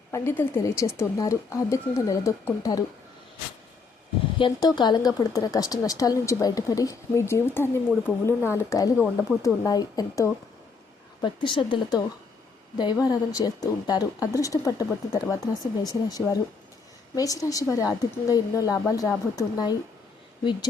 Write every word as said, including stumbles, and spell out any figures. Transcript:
పండితులు తెలియజేస్తున్నారు. ఆర్థికంగా నిలదొక్కుంటారు. ఎంతో కాలంగా పడుతున్న కష్ట నష్టాల నుంచి బయటపడి మీ జీవితాన్ని మూడు పువ్వులు నాలుగు కాయలుగా ఉండబోతూ ఉన్నాయి. ఎంతో భక్తి శ్రద్ధలతో దైవారాధన చేస్తూ ఉంటారు. అదృష్టం పట్టబోతున్న తర్వాత రాశి మేషరాశి వారు. మేషరాశి వారు ఆర్థికంగా ఎన్నో లాభాలు రాబోతున్నాయి. విద్య.